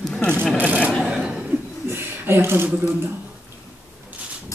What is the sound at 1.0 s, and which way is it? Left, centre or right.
Speech, centre.